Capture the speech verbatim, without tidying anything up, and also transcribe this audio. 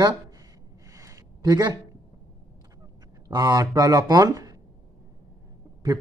ठीक है, twelve upon.